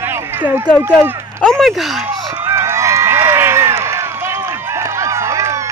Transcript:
Go, go, go. Oh my gosh.